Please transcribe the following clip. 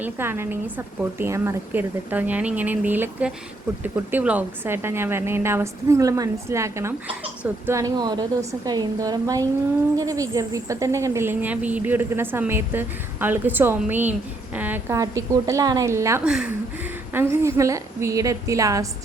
കാണണമെങ്കിൽ സപ്പോർട്ട് ചെയ്യാൻ മറക്കരുത് കേട്ടോ. ഞാനിങ്ങനെ എന്തെങ്കിലുമൊക്കെ കുട്ടി കുട്ടി വ്ളോഗ്സായിട്ടാണ് ഞാൻ വരുന്നത്. എന്റെ അവസ്ഥ നിങ്ങൾ മനസ്സിലാക്കണം. സ്വത്തുവാണെങ്കിൽ ഓരോ ദിവസം കഴിയുന്തോറും ഭയങ്കര വികൃതി. ഇപ്പം തന്നെ കണ്ടില്ലേ, ഞാൻ വീഡിയോ എടുക്കുന്ന സമയത്ത് അവൾക്ക് ചുമയും കാട്ടിക്കൂട്ടലാണ് എല്ലാം. അങ്ങനെ ഞങ്ങൾ വീടെത്തി ലാസ്റ്റ്.